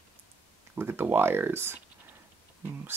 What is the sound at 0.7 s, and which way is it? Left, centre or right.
Speech, right.